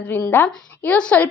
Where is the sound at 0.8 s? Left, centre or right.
Centre.